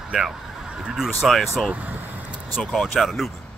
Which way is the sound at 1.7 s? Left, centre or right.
Right.